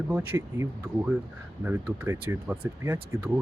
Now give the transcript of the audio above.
Ночі і в другий навіть до 3:25 і другий.